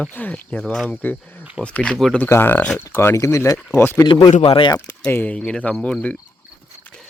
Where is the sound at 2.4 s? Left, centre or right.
Left.